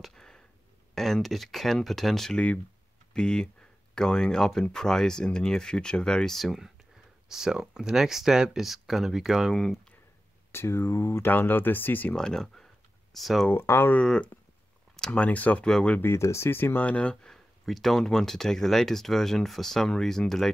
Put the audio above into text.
And it can potentially be going up in price in the near future very soon. So the next step is gonna be going to download the ccminer. So our mining software will be the ccminer. We don't want to take the latest version. For some reason, the